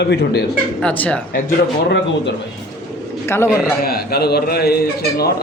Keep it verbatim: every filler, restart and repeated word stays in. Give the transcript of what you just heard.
ঠোঁটের। আচ্ছা। এক জোড়া গররা কবুতর ভাই। কালো গররা। হ্যাঁ, কালো গররা, এই হচ্ছে নর।